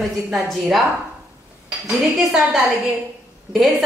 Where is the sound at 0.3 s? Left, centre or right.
Centre.